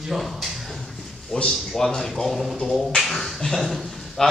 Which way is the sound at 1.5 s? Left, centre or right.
Centre.